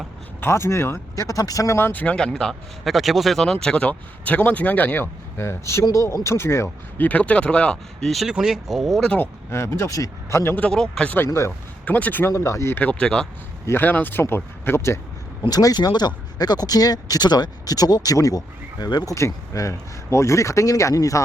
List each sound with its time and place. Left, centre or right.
0.4 s speech: left
1.9 s speech: left
2.1 s speech: centre; by 7.1 s left
7.1 s speech: centre
8.1 s speech: centre
9.1 s speech: left
10.6 s speech: centre
11.3 s speech: left
11.9 s speech: centre
12.3 s speech: left
12.8 s speech: centre
13.7 s speech: left
15.4 s speech: left
19.1 s speech: left